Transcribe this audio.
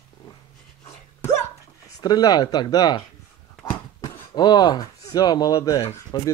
Стреляй так, да. О, все, молодець.